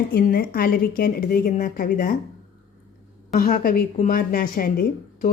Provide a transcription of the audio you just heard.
ഇന്ന് ആലപിക്കാൻ എടുത്തിരിക്കുന്ന കവിത മഹാകവി കുമാരനാശാന്റെ.